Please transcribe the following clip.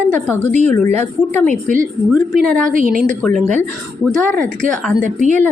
பகுதியில் உள்ள கூட்டமைப்பில் உறுப்பினராக இணைந்து கொள்ளுங்கள். உதாரணத்துக்கு அந்த PLF.